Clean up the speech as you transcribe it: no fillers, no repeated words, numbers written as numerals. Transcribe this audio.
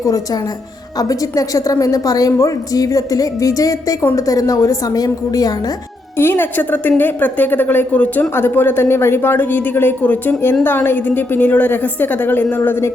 കുറിച്ചാണ്. അഭിജിത്ത് നക്ഷത്രം എന്ന് പറയുമ്പോൾ ജീവിതത്തിലെ വിജയത്തെ കൊണ്ടുതരുന്ന ഒരു സമയം കൂടിയാണ്. ഈ നക്ഷത്രത്തിന്റെ പ്രത്യേകതകളെക്കുറിച്ചും അതുപോലെ തന്നെ വഴിപാടു രീതികളെക്കുറിച്ചും എന്താണ് ഇതിന്റെ പിന്നിലുള്ള രഹസ്യ കഥകൾ എന്നുള്ളതിനെ.